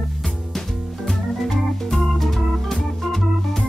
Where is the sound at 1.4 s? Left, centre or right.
Centre.